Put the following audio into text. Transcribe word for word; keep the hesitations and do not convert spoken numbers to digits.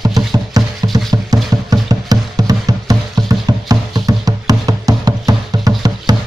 (no speech)